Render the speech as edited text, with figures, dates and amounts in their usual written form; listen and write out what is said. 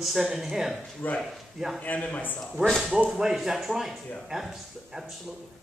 Sin in him. Right. Yeah. And in myself. Works both ways, that's right. Yeah. Absolutely.